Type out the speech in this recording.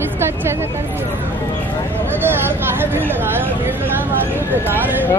इसका अच्छा से कर दिया।